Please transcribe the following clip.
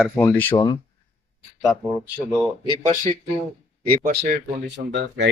Condition. তারপর হচ্ছিল এই পাশে একটু, এই পাশের কন্ডিশনটা।